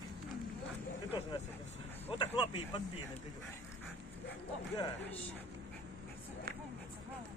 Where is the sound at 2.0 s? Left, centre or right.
Centre.